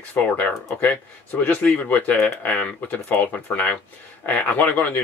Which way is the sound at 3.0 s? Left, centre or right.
Left.